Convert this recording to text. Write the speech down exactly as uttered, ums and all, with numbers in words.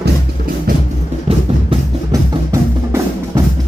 (no speech)